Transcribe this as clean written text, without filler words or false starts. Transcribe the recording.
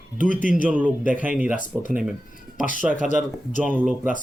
2-3 জন লোক দেখায়নি রাজপথে নেমে, 500-1000 জন লোক।